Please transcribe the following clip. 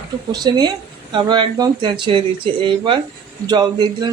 একটু কষে নিয়ে তারপর একদম ছেড়ে দিচ্ছি। এইবার জল দিয়ে দিলাম।